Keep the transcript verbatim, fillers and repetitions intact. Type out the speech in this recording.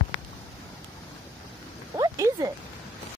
What is it?